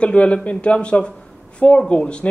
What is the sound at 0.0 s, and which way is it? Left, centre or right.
Speech, left.